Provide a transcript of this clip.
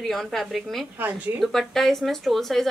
Rayon fabric में। हाँ जी। दुपट्टा इसमें स्टोल साइज।